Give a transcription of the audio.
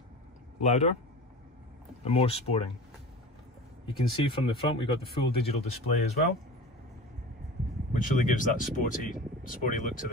Louder and more sporting. You can see from the front we've got the full digital display as well, which really gives that sporty look to the